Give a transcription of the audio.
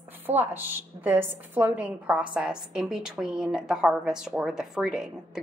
Flush, this floating process in between the harvest or the fruiting. The